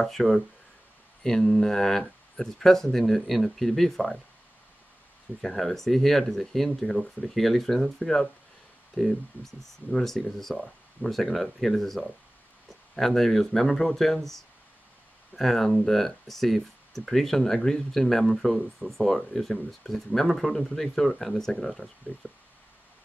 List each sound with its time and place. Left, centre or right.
0.0 s speech: centre
1.4 s speech: centre
5.4 s speech: centre
22.2 s speech: left